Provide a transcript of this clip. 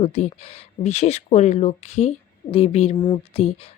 প্রতীক, বিশেষ করে লক্ষ্মী দেবীর মূর্তি।